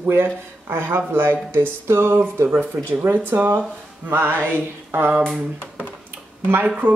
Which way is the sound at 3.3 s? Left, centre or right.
Right.